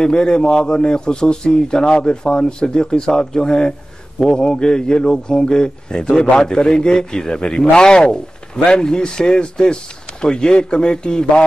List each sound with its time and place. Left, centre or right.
0.0 s a man's voice: centre